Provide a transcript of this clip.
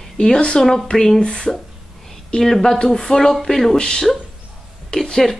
Io sono Prince, il batuffolo peluche che cerca.